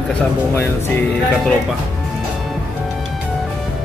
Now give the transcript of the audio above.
Kasama ko ngayon si Katropa.